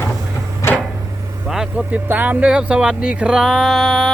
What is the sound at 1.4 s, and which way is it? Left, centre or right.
Vehicle, centre.